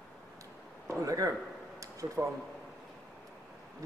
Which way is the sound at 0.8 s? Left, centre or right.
Right.